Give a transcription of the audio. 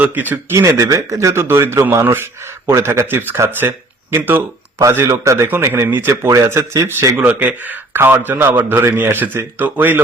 কিছু কিনে দেবে, যেহেতু দরিদ্র মানুষ পড়ে থাকা চিপস খাচ্ছে। কিন্তু পাজি লোকটা দেখুন এখানে নিচে পড়ে আছে চিপস, সেগুলোকে খাওয়ার জন্য আবার ধরে নিয়ে এসেছে। তো ওই।